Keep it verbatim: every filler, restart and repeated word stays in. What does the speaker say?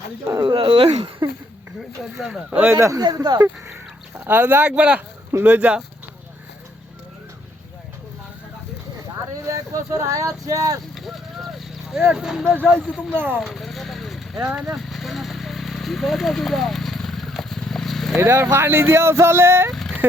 ওই না, আর দেখ বেড়া লই যা। গাড়ির এক বছর হায়াত শেষ। এ তোমরা যাইছো, তোমরা কি বাজা তোমরা? এটার পানি দিয়েও চলে।